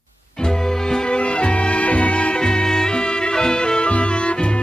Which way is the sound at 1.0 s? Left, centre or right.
Left.